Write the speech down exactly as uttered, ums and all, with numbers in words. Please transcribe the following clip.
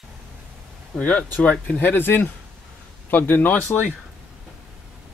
There we go, two eight pin headers in, plugged in nicely.